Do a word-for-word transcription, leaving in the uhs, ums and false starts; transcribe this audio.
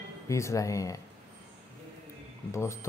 Piece रहे हैं। दोस्तों।